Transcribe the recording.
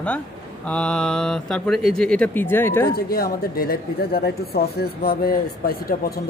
না। তারপরে এই যে এটা পিৎজা, এটা হচ্ছে গিয়ে আমাদের ডেলাইট পিৎজা। যারা একটু সসেস ভাবে স্পাইসিটা পছন্দ।